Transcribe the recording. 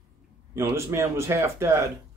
You know, this man was half dead.